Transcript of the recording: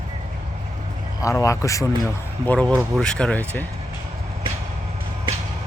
আরও আকর্ষণীয় বড় বড় পুরস্কার রয়েছে।